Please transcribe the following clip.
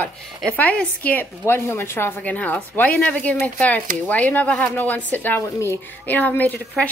If I escape one human trafficking house, why you never give me therapy? Why you never have no one sit down with me? You don't have major depression.